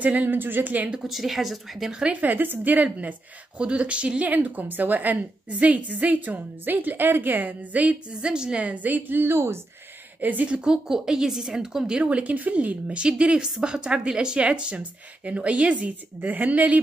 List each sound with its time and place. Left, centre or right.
0.0 s speech: right
1.0 s a woman's voice: centre
1.9 s a woman's voice: centre
8.2 s a woman's voice: centre; by 9.6 s right
10.2 s a woman's voice: right
12.0 s a woman's voice: right